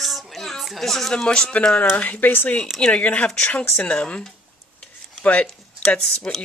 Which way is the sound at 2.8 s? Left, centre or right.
Left.